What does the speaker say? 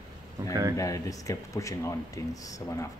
Okay. And I just kept pushing on things one after.